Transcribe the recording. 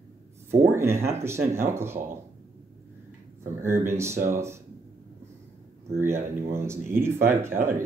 4.5% alcohol from Urban South Brewery out of New Orleans, and 85 calories.